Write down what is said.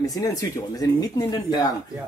Wir sind ja in Südtirol, wir sind mitten in den Bergen. Ja.